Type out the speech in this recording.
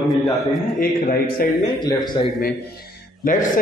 मिल जाते हैं, एक राइट साइड में, एक लेफ्ट साइड में। लेफ्ट।